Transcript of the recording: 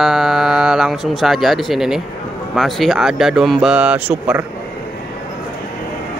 Langsung saja di sini nih masih ada domba super.